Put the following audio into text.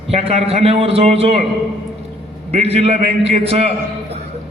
ह्या कारखान्यावर जवळजवळ बीड जिल्हा बँकेचं.